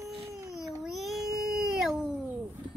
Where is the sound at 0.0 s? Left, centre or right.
Right.